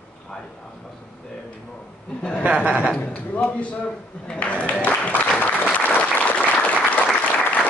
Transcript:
I mustn't say anymore. We love you, sir.